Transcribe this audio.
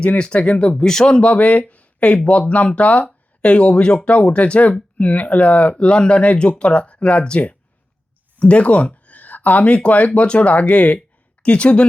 জিনিসটা কিন্তু ভীষণভাবে এই বদনামটা, এই অভিযোগটা উঠেছে লন্ডনের যুক্তরাজ্যে। দেখুন, আমি কয়েক বছর আগে কিছুদিন